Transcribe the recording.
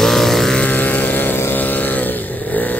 (no speech)